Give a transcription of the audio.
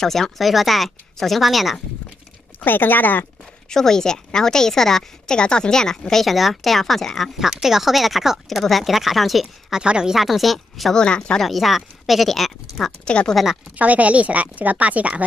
手型，所以说在手型方面呢，会更加的舒服一些。然后这一侧的这个造型件呢，你可以选择这样放起来啊。好，这个后背的卡扣这个部分给它卡上去啊，调整一下重心，手部呢调整一下位置点。好，这个部分呢稍微可以立起来，这个霸气感和。